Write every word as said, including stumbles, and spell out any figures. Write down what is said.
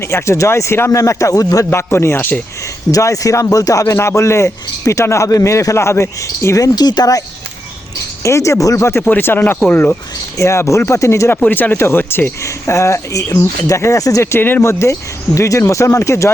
একটা জয় শ্রীরাম নামে একটা উদ্ভট বাক্য নিয়ে আসে, জয় শ্রীরাম বলতে হবে, না বললে পিটানো হবে, মেরে ফেলা হবে। ইভেন কি তারা এই যে ভুল পথে পরিচালনা করলো, ভুল পথে নিজেরা পরিচালিত হচ্ছে। দেখা গেছে যে ট্রেনের মধ্যে দুইজন মুসলমানকে জয়।